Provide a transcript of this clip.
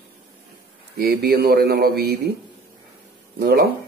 AB എന്ന് പറയുന്ന നമ്മളെ വീതി, നീളം.